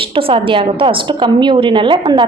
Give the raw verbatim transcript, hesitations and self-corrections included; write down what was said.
ಎಷ್ಟು ಸಾಧ್ಯ ಆಗುತ್ತೋ ಅಷ್ಟು ಕಮ್ಮಿ ಊರಿನಲ್ಲೇ ಒಂದು.